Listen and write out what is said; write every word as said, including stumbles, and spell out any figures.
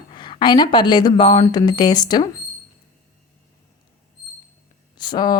అయినా పర్లేదు, బాగుంటుంది టేస్ట్. సో.